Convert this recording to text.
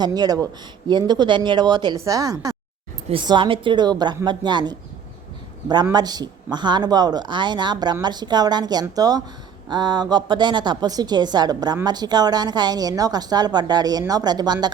ధన్యుడవు. ఎందుకు ధన్యుడవో తెలుసా? విశ్వామిత్రుడు బ్రహ్మజ్ఞాని, బ్రహ్మర్షి, మహానుభావుడు. ఆయన బ్రహ్మర్షి కావడానికి ఎంతో గొప్పదైన తపస్సు చేశాడు. బ్రహ్మర్షి కావడానికి ఆయన ఎన్నో కష్టాలు పడ్డాడు, ఎన్నో ప్రతిబంధకాలు.